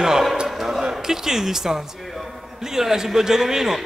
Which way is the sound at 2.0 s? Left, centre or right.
Centre.